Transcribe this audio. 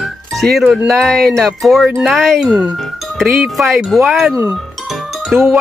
0949 351.